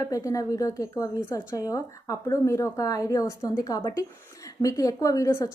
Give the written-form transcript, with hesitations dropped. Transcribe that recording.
పెట్టిన వీడియోకి ఎక్కువ వ్యూస్ వచ్చాయో అప్పుడు మీరు ఒక ఐడియా వస్తుంది. కాబట్టి మీకు ఎక్కువ వీడియోస్.